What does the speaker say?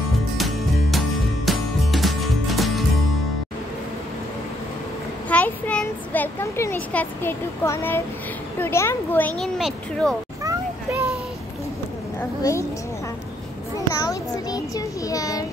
Hi friends, welcome to Nishka's Creative Corner. Today I'm going in metro. Hi friends. Wait. So now it's reached here.